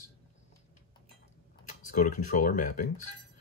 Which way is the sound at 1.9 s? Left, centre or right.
Left.